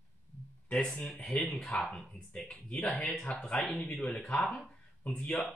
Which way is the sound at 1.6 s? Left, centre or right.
Centre.